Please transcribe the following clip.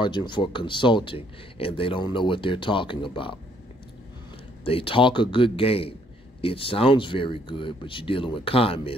Charging for consulting, and they don't know what they're talking about. They talk a good game. It sounds very good, but you're dealing with con men.